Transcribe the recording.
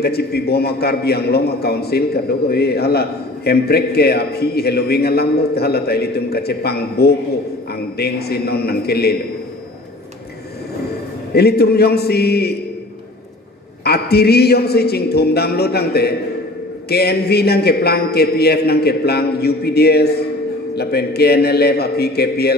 Kachipi boma Karbi Anglong Council ka do ko hala hemprek ke aphi Halloween alam lo hala tailitum kache pang bopo ang deng si non nang ke le elitum yong si atiri yong si ching thum dam lo tang te KNV nang ke plang, KPF nang ke plang, UPDS lapen KNLF aphi KPL.